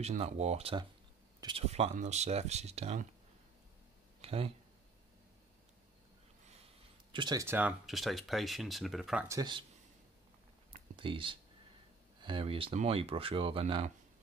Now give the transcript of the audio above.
Using that water just to flatten those surfaces down. Okay. Just takes time, just takes patience and a bit of practice. These areas, the more you brush over now,